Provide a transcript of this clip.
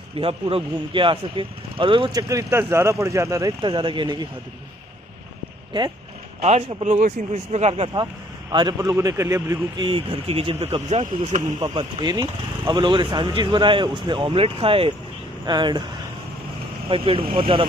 यहाँ पूरा घूम के आ सके। और वो चक्कर इतना ज़्यादा पड़ जाता रहा, इतना ज़्यादा कहने की हद नहीं है। आज अपन लोगों का सीन कुछ इस प्रकार का था। आज अपन लोगों ने कर लिया भृगु की घर की किचन पे कब्जा, क्योंकि उसके मम्मी पापा थे नहीं। अब लोगों ने सैंडविचेस बनाए, उसने ऑमलेट खाए एंड भाई पेट बहुत ज़्यादा।